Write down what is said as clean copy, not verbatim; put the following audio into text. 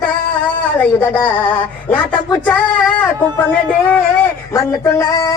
யுதடா நாட்டம் புச்சா குப்பமேடு மண்ணு துண்ணா.